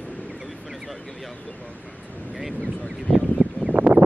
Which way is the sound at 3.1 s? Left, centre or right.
Centre.